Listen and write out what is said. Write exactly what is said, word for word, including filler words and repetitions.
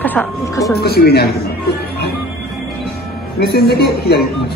傘、傘。少し上に上げてもらって、はい。目線だけ左。